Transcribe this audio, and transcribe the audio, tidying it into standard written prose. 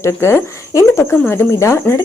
இருக்கு. இந்த பக்கம் மதுமிதா.